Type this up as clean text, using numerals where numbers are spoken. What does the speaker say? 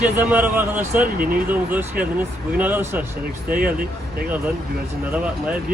Herkese merhaba arkadaşlar. Yeni videomuza hoş geldiniz. Bugün arkadaşlar Şeref Usta'ya geldik. Tekrardan güvercinlere bakmaya. Bir